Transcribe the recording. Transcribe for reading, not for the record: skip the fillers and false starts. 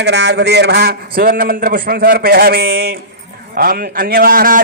గణాధిపతయే నమః. సువర్ణమంత్ర పుష్పం సమర్పయామి. ఓం అన్యవాహనా.